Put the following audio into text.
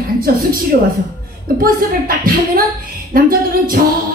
앉죠. 쑥 와서. 그 버스를 딱 타면은 남자들은 저.